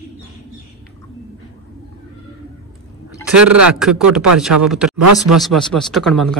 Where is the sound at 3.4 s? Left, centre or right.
Right.